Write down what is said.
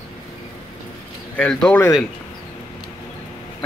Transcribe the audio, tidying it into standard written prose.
El doble del.